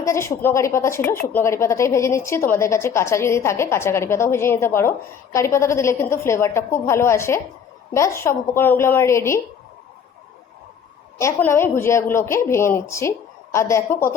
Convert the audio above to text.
কাছে শুকনো কারি পাতা ছিল, শুকনো কারি পাতাটাই ভেজে নিচ্ছি। তোমাদের কাছে কাঁচা যদি থাকে কাঁচা কারি পাতাও ভেজে নিতে পারো। কারি পাতাটা দিলে কিন্তু ফ্লেভারটা খুব ভালো আসে। ব্যাস, সব উপকরণগুলো আমার রেডি। এখন আমি ভুজিয়াগুলোকে ভেঙে নিচ্ছি। আর দেখো কত